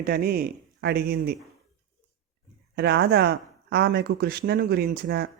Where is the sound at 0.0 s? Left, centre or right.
Right.